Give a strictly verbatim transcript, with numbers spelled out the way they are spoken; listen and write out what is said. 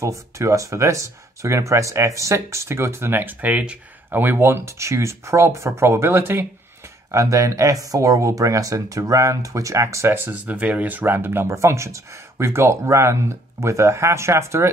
To us for this. So we're going to press F six to go to the next page, and we want to choose prob for probability, and then F four will bring us into rand, which accesses the various random number functions. We've got rand with a hash after it.